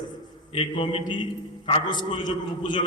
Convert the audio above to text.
এই কমিটি কাগজ করে যখন উপজেলা।